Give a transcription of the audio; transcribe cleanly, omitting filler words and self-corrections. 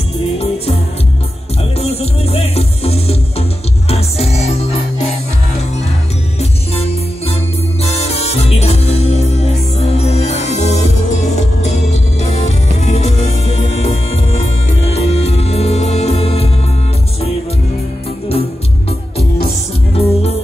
Estrella. A ver, con nosotros dice. Y dame un beso de amor, que desde otro cariño, llevando un sabor.